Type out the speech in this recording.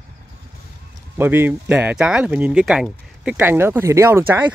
Bởi vì để trái là phải nhìn cái cành nó có thể đeo được trái.